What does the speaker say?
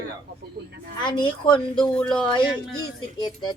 ขอบพระคุณนะคะ อันนี้คนดู121แต่